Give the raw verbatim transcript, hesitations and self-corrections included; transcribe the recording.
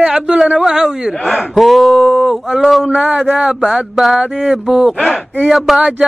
Cabdullana waxa uu yidhi: how allow naaga badbaadi buuq iyo baaja.